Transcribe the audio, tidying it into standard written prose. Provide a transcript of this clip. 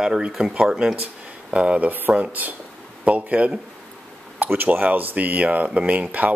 Battery compartment, the front bulkhead, which will house the main power.